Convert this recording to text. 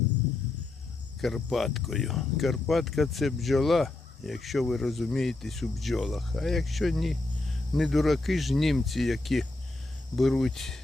Карпаткою. Карпатка — це бджола, якщо ви розумієтесь у бджолах. А якщо ні, не дураки ж німці, які беруть.